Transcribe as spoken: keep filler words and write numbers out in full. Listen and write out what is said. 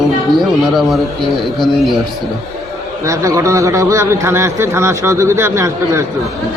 দিয়ে ওনারা আমাকে এখানে নিয়ে আসছিল। মানে আপনার ঘটনা ঘটার পরে আপনি থানায় আসছেন, থানার সহযোগিতায় আপনি হাসপাতালে আসছেন।